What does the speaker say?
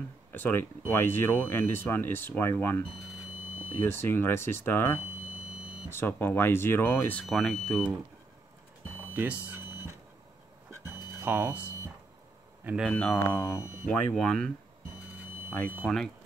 Sorry, Y0, and this one is Y1 using resistor. So for Y0 is connect to this pulse, and then Y1 I connect.